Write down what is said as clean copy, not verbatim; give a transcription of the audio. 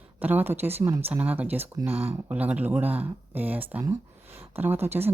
తర్వాత వచ్చేసి మనం సన్నగా కట్ చేసుకున్న ఉల్లగడ్డలు కూడా వేస్తాను. తర్వాత వచ్చేసి.